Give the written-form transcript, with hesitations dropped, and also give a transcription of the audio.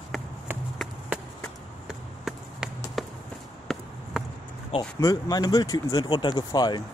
Oh, meine Mülltüten sind runtergefallen.